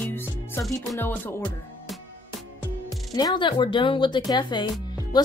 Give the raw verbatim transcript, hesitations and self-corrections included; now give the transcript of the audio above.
So people know what to order. Now that we're done with the cafe, let's